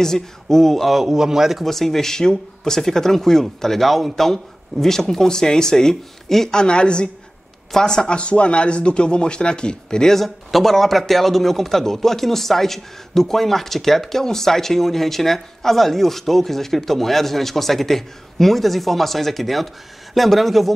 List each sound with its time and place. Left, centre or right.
0.0 s a man's voice: centre
1.6 s speech: centre
6.6 s a man's voice: left
10.1 s a man's voice: centre